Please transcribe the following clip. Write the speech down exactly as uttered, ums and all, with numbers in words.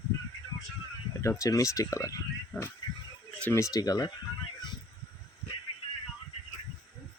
এটা হচ্ছে মিষ্টি কালার, হ্যাঁ, হচ্ছে মিষ্টি কালার।